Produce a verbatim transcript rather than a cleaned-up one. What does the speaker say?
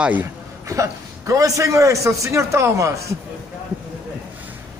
Vai. Come sei messo, signor Thomas?